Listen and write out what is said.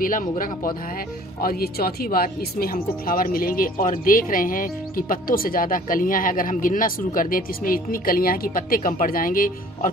बेला मोगरा का पौधा है और ये चौथी बार इसमें हमको फ्लावर मिलेंगे। और देख रहे हैं कि पत्तों से ज़्यादा कलियां हैं। अगर हम गिनना शुरू कर दें तो इसमें इतनी कलियां हैं कि पत्ते कम पड़ जाएंगे। और